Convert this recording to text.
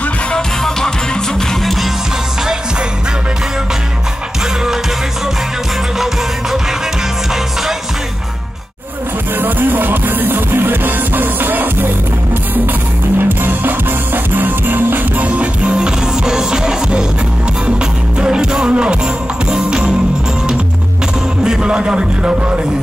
Take it down now. People, I gotta get up out of here.